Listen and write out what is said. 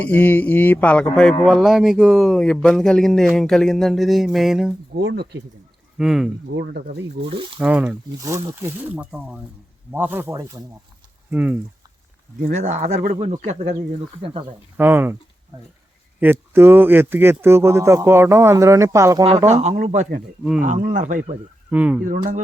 ఈ పలక పైపు వల్ల మీకు ఇబ్బంది కలిగింది, ఏం కలిగిందండి ఇది మెయిన్? గోడు నొక్కేసేదండి. గోడు ఉంటుంది కదా, ఈ గోడు. అవునండి. ఈ గోడు నొక్కేసి మొత్తం మోపలు పాడైపోయింది మొత్తం. దీని మీద ఆధారపడిపోయి నొక్కేస్తుంది కదా, ఇది నొక్కి తింటుంది. అవును. అది. ఎత్తుకి ఎత్తు కొద్ది తక్కువ అవడం, అందులోని పలక ఉండటం. అంగుళం పాతికండి, అంగుళం 40 అయిపోయింది. ఇది 2 అంగుళాలు.